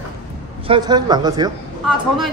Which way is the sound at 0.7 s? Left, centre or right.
Centre.